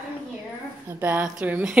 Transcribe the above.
Here. A bathroom.